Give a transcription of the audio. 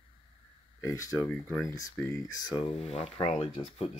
HW Greenspeed. So I probably just put the